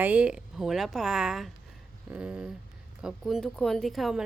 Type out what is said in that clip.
โหระพา ขอบคุณทุกคนที่เข้ามา